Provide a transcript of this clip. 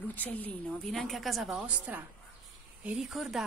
L'uccellino viene anche a casa vostra. E ricordate.